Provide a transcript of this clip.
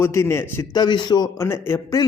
વધીને 2700 અને એપ્રિલ.